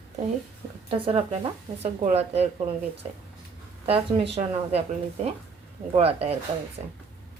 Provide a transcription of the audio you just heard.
तर हे घट्टसर आपल्याला याचा गोळा तयार करून घ्यायचा आहे. त्याच मिश्रणामध्ये आपल्याला इथे गोळा तयार करायचा आहे.